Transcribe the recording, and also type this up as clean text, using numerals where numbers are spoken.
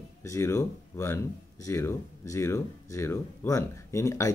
0 1 0 0 0 1, यानी।